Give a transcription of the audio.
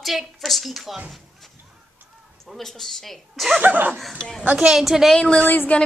Update for Ski Club. What am I supposed to say? Okay, today Lily's gonna